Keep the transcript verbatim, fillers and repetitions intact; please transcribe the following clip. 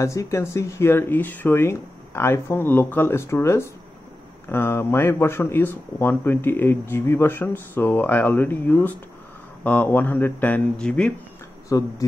As you can see, here is showing iPhone local storage. Uh, my version is one twenty-eight G B version, so I already used uh, one hundred ten G B. So this